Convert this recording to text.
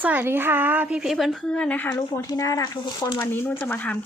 สวัสดีค่ะ พี่ๆเพื่อนๆนะคะ ลูกทัวร์ที่น่ารักทุกๆคนวันนี้นุ่นจะมาทำ